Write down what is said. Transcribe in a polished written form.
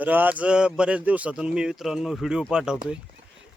तर आज बऱ्याच दिवसातून मी मित्रांनो व्हिडिओ पाठवतोय.